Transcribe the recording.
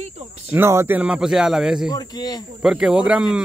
No, tiene más posibilidad la Bessy. ¿Por qué? Porque vos gran...